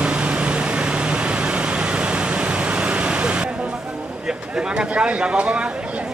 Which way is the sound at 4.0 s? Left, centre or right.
Right.